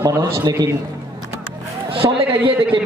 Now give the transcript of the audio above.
मनोज, लेकिन शोले का ये देखिए।